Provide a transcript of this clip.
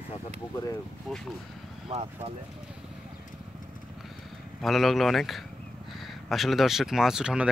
পুকুরে প্রচুর মাছ পালে। ভালো লাগলো অনেক। আসলে দর্শক, মাছ উঠানো।